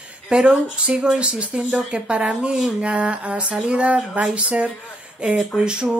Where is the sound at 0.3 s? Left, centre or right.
Right.